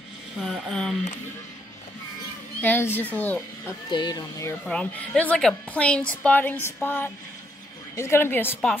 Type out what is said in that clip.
But, yeah, it's just a little update on the air problem. It's like a plane spotting spot. It's gonna be a spot.